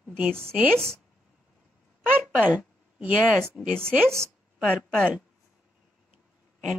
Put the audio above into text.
This is purple. Yes, this is purple. And